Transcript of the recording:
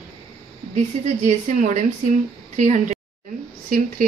This is a GSM modem SIM 300. SIM.